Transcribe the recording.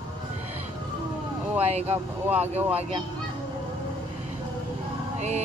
वो आएगा, वो आ गया, वो आ गया।